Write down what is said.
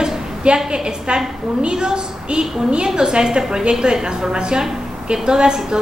Ya que están unidos y uniéndose a este proyecto de transformación que todas y todos.